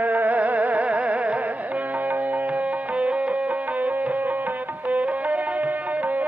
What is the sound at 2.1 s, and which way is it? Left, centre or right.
Music, right.